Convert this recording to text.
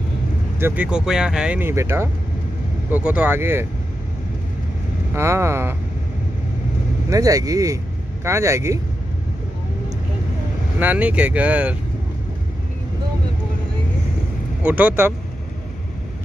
जबकि कोको यहाँ है ही नहीं बेटा, कोको तो आगे है। हाँ नहीं जाएगी, कहाँ जाएगी? नानी के घर। उठो तब।